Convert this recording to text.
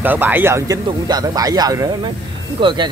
Cỡ 7 giờ 9 tôi cũng chờ tới 7 giờ nữa, nó cười.